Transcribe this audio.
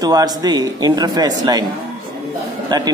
Towards the interface line. That